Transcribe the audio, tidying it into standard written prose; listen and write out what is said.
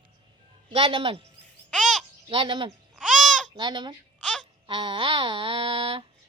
गाणं म्हण, गाणं म्हण, गाणं म्हण. आ.